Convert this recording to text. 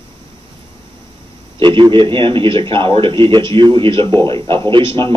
If you hit him, he's a coward. If he hits you, he's a bully. A policeman